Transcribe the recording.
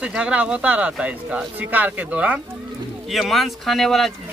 झगड़ा होता रहता है इसका शिकार के दौरान। ये मांस खाने वाला।